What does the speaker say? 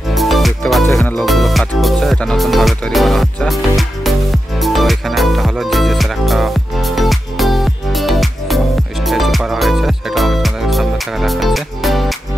দেখতে পাচ্ছ এখানে লোকগুলো কাজ করছে, এটা নতুনভাবে তৈরি করা হচ্ছে। তো এখানে একটা হলো জিসাসের একটা স্ট্যাচু করা হয়েছে, সেটা আমি তোমাদের সামনে থেকে দেখাচ্ছি।